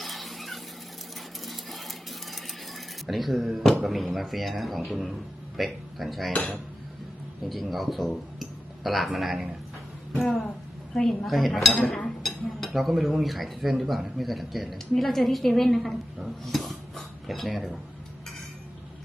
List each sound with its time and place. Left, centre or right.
0.0 s a sound: centre
1.5 s coin: centre
3.8 s speech: centre
7.4 s speech: centre
10.9 s a woman's voice: centre
11.3 s speech: centre